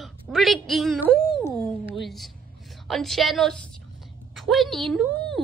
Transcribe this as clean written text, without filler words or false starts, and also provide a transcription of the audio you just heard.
Breaking news on Channel 20 News.